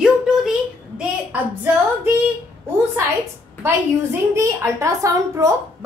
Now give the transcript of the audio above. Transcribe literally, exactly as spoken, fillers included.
Due to the, they observe the oocytes by using the ultrasound probe.